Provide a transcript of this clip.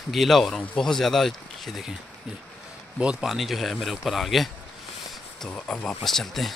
गीला हो रहा हूँ बहुत ज़्यादा। ये देखें, ये बहुत पानी जो है मेरे ऊपर आ गया। तो अब वापस चलते हैं।